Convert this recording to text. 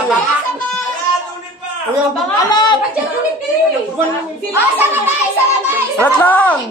Ala, ba't yan ulit? Ah, sarabay, sarabay! Rat lang!